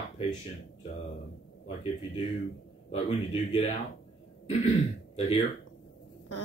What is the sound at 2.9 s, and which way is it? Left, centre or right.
Speech, left.